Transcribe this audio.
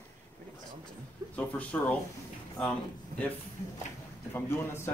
So for Searle, if I'm doing a